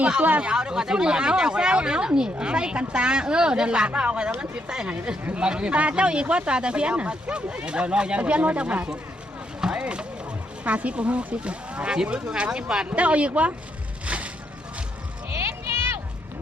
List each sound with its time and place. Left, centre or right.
0.2 s speech: right
0.4 s speech: right
5.4 s speech: right
10.6 s speech: right
12.9 s speech: right
14.0 s vehicle: right
15.4 s a sound: right